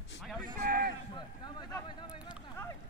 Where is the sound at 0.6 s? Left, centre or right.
Right.